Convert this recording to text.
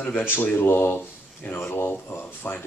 Eventually it'll all, you know, it'll all find